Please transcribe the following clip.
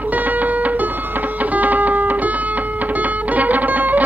(no speech)